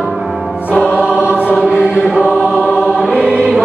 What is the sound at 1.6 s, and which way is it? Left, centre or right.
Choir, centre.